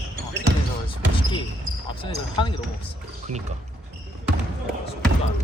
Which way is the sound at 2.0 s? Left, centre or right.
Centre.